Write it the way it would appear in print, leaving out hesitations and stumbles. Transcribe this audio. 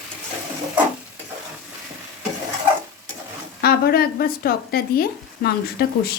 আবারও একবার স্টকটা দিয়ে মাংসটা কষিয়ে।